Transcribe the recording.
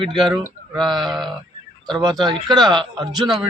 గారు, తర్వాత ఇక్కడ అర్జున్.